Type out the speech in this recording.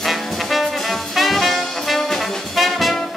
(no speech)